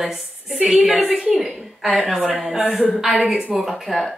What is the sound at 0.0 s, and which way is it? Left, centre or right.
A woman's voice, centre.